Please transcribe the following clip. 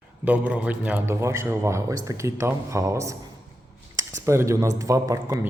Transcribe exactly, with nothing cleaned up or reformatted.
Доброго дня, до вашої уваги. Ось такий таунхаус. Спереді у нас два паркомісця.